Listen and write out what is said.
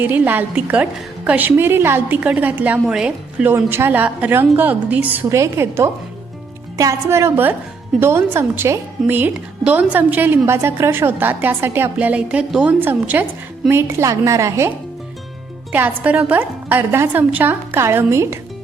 लाल तिखट. कश्मीरी लाल तिखट घातल्यामुळे लोणच्याला रंग अगदी सुरेख येतो. त्याचबरोबर 2 चमचे मीठ, 2 चमचे लिंबाचा क्रश होता, त्यासाठी आपल्याला इथे 2 चमचेच मीठ लागणार आहे. त्याचबरोबर अर्धा चमचा काळं मीठ.